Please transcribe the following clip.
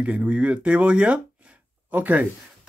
Again, we have a table here. Okay.